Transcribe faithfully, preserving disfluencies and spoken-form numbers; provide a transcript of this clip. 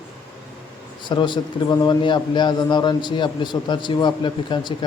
सर्व शेतकरी बांधवांनी आपल्या जनावरांची, आपली स्वतःची व आपल्या पिकांची.